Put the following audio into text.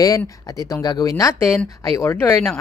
At itong gagawin natin ay order ng